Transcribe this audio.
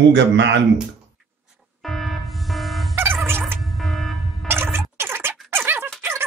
الموجب مع الموجب.